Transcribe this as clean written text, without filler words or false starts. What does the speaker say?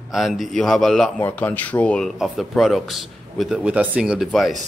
And you have a lot more control of the products with a single device.